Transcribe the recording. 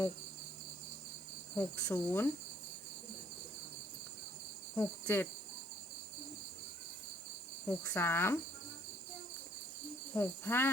60 67 63 65